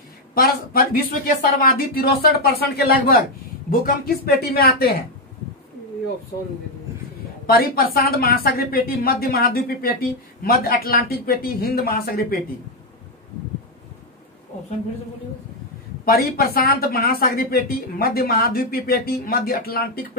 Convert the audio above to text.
पर विश्व के सर्वाधिक 63% के लगभग भूकंप किस पेटी में आते हैं? ये ऑप्शन दे दीजिए। परिप्रशांत महासागरीय पेटी, मध्य महाद्वीपीय पेटी, मध्य अटलांटिक पेटी, हिंद महासागरीय पेटी। ऑप्शन फिर से बोलिए। परिप्रशांत महासागरीय पेटी, मध्य महाद्वीपीय पेटी, मध्य अटलांटिक।